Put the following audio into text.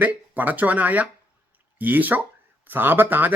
പടച്ചോനായ Isho Sabbath.